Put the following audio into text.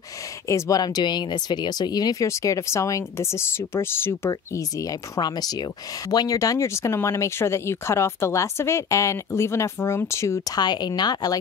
is what I'm doing in this video. So even if you're scared of sewing, this is super, super easy, I promise you. When you're done, you're just going to want to make sure that you cut off the last of it and leave enough room to tie a knot. I like